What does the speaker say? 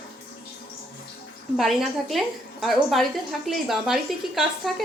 বাড়ি না থাকলে, আর ও বাড়িতে থাকলেই বা বাড়িতে কি কাজ থাকে।